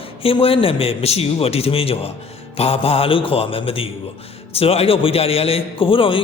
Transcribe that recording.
ဟင်းပွဲနာမည်မရှိဘူးပေါ့။ဒီထမင်းကြော်ကဘာဘာလို့ခေါ်ရမှန်းမသိဘူးပေါ့။ဆိုတော့အဲ့တော့ဝိတာတွေကလည်းကိုဖိုးတော်။